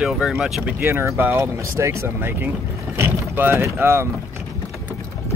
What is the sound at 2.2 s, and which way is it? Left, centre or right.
Speech, right.